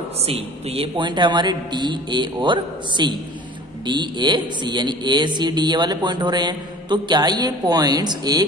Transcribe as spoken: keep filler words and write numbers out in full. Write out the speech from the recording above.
सी। तो ये पॉइंट है हमारे डी ए और C, D A C यानी ए C D A वाले पॉइंट हो रहे हैं। तो क्या ये पॉइंट्स एक